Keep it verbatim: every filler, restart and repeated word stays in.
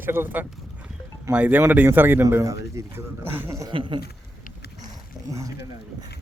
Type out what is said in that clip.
മൈദ്യം കൊണ്ട് ടീംസ് ഇറങ്ങിയിട്ടുണ്ട്. അവര് ചിരിക്കുന്നുണ്ട്.